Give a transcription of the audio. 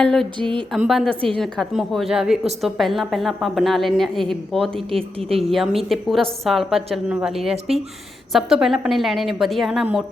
ہیلو جی، امباں دا سیزن ختم ہو جاوے، اس توں پہلاں پہلاں آپاں بنا لیندے ہاں ایہہ بہت ہی ٹیسٹی تے یمی تے پورا سال بھر چلن والی ریسپی۔ سب توں پہلاں آپاں نے لینے نیں ودھیا ہے نا۔